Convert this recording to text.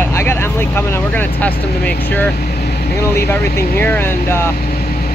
I got Emily coming and we're gonna test them to make sure. I'm gonna leave everything here and